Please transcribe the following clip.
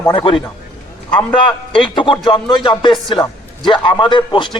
মনে করি না। আমরা এইটুকুর জন্যই জানতে এসেছিলাম যে আমাদের পোস্টিং।